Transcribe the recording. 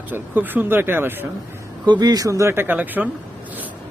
আঁচল। খুব সুন্দর একটা কালেকশন, খুবই সুন্দর একটা কালেকশন।